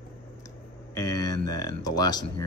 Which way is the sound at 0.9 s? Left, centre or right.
Centre.